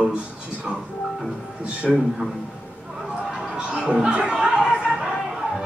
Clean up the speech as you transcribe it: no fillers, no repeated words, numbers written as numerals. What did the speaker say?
She's called. And he's shown him.